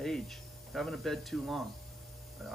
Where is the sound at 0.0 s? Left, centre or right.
Centre.